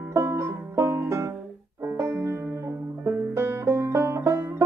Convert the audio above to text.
(no speech)